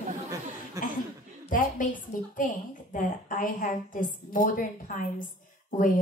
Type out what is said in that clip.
And that makes me think that I have this modern times way.